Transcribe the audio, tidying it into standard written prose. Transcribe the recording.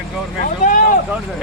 Government.